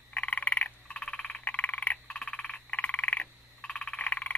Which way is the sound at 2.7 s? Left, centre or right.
Left.